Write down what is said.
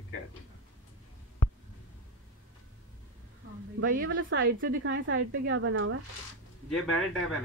भाई ये वाला साइड से दिखाएं, साइड पे क्या बना हुआ है? ये बेल्ट है।